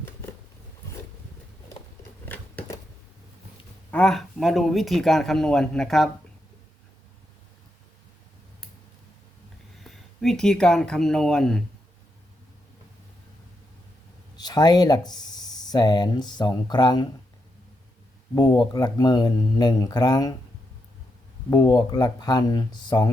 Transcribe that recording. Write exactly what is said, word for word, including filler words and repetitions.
อ่ะมาดูวิธีการคำนวณนะครับ วิธีการคำนวณ ใช้หลักแสนสองครั้ง บวกหลักหมื่นหนึ่งครั้ง บวกหลักพันสอง